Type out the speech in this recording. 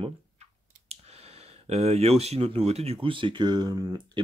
Il y a aussi une autre nouveauté du coup, c'est que